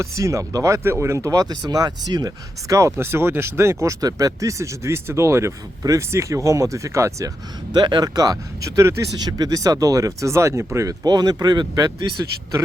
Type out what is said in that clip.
Цінам. Давайте орієнтуватися на ціни. Скаут на сьогоднішній день коштує 5200 доларів при всіх його модифікаціях. ТРК 4050 доларів, це задній привід, повний привід 5300.